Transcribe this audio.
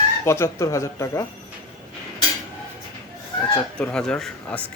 75,000 টাকা, 75,000 আজকে।